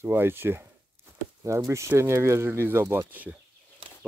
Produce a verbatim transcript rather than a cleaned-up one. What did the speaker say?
Słuchajcie, jakbyście nie wierzyli, zobaczcie.